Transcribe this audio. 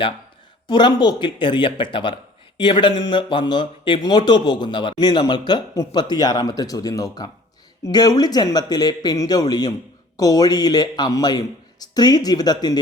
പുറമ്പോക്കിൽ എറിയപ്പെട്ടവർ, എവിടെ നിന്ന് വന്ന് എങ്ങോട്ടോ പോകുന്നവർ. ഇനി നമ്മൾക്ക് 36-ാമത്തെ ചോദ്യം നോക്കാം. ഗൗളി ജന്മത്തിലെ പെൺഗൗളിയും കോഴിയിലെ അമ്മയും സ്ത്രീ ജീവിതത്തിന്റെ